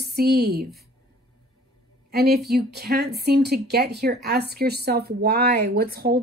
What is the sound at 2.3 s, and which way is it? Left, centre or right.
Speech, right.